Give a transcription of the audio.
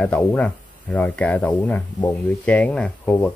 Tủ nè, rồi kệ tủ nè, bồn rửa chén nè, khu vực.